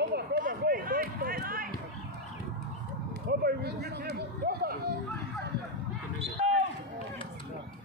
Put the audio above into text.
Cover, cover, go. Don't stop. Cover, you will beat him. Cover.